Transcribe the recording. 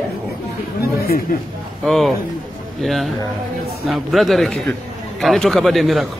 Oh, yeah. Now, Brother Ricky, can you talk about the miracle?